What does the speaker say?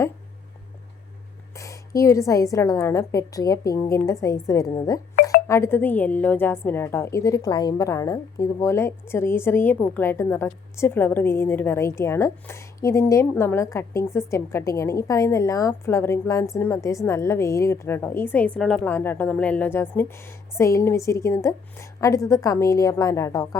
ഈ ഒരു സൈസിലുള്ളതാണ് Petrea പിങ്കിന്റെ size വരുന്നത്. അടുത്തത് യെല്ലോ ജാസ്മിൻ ആട്ടോ. ഇതൊരു ക്ലൈംബറാണ്. ഇതുപോലെ ചെറിയ ചെറിയ പൂക്കളായിട്ട് നിറച്ച് ഫ്ലവർ വിരിയുന്നൊരു വെറൈറ്റിയാണ്. ഇതിന്റെയും നമ്മൾ cuttings stem cutting ആണ്. ഈ പറയുന്ന എല്ലാ ഫ്ലവറിങ് പ്ലാന്റ്സിനും അത്യാവശ്യം നല്ല വെയിൽ കിട്ടണം കേട്ടോ. ഈ സൈസിലുള്ള പ്ലാന്റ് ആട്ടോ നമ്മൾ യെല്ലോ ജാസ്മിൻ സെയിലിന് വെച്ചിരിക്കുന്നത്. അടുത്തത് കമേലിയ പ്ലാന്റ് ആട്ടോ.